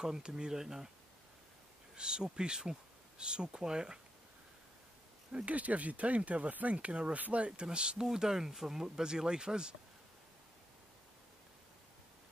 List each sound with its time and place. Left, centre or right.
0.0 s speech: centre
2.0 s speech: right
5.3 s speech: right
7.4 s speech: right